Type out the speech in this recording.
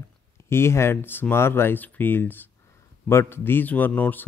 He had small rice fields, but these were not.